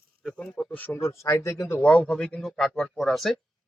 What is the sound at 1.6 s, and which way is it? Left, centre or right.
Speech, left.